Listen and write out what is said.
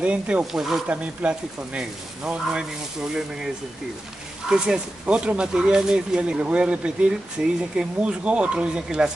O puede ser también plástico negro, no hay ningún problema en ese sentido. ¿Qué se hace? Otros materiales, ya les voy a repetir, se dice que es musgo, otros dicen que la